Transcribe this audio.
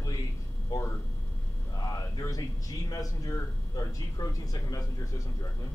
Or there is a G messenger or G protein second messenger system directly.